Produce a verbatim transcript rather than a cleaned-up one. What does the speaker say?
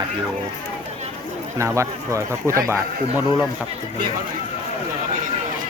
อยู่ หน้าวัดรอยพระพุทธบาทคุ้มมะรุล่มครับคุ้มมะรุล่ม